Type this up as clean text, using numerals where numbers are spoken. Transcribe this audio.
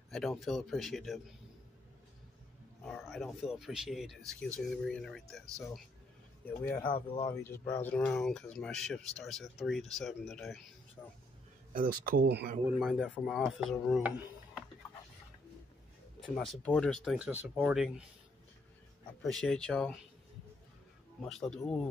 I don't feel appreciative. Or I don't feel appreciated. Excuse me, let me reiterate that. So, yeah, we at Hobby Lobby just browsing around because my shift starts at 3 to 7 today. So, that looks cool. I wouldn't mind that for my office or room. To my supporters, thanks for supporting. I appreciate y'all. Much love. Ooh.